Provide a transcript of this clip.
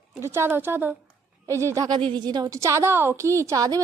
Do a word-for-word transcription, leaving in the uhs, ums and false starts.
একটু চা দাও, চা দাও। এই যে ঢাকা দিয়ে দিয়েছি না, একটু চা দাও। কি চা দেবে?